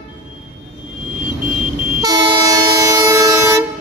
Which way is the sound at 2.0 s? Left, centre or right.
Centre.